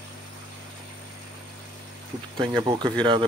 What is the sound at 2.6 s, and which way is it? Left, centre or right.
Speech, right.